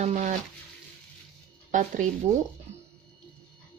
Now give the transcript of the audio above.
Nama 4000.